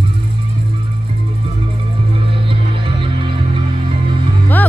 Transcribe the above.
Wow.